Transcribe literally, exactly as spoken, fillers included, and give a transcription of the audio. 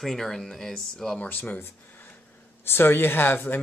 Cleaner and is a lot more smooth. So you have, let me